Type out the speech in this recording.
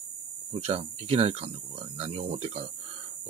ふーちゃん、いきなり噛んでくるから、何を思ってか。